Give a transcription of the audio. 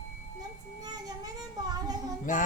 นั่นแน่ยังไม่ได้บอกเลยหลวงตา